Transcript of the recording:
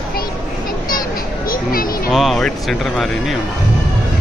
हाँ, white centre में आ रही नहीं।